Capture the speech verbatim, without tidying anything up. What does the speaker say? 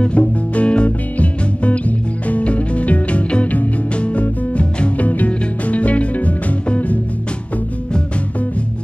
(no speech)